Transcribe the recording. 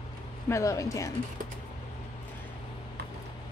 My loving tan.